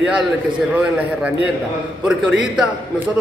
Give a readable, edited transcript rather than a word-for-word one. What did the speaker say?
Que se roben las herramientas, porque ahorita nosotros